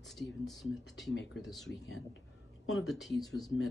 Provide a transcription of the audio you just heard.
Stephen Smith Teamaker this weekend. One of the teas was